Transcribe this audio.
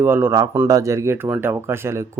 వాళ్ళు రాకుండా జరిగేటువంటి అవకాశాలు ఎక్కువ.